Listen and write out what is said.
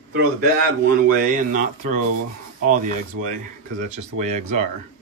Throw the bad one away and not throw all the eggs away, because that's just the way eggs are.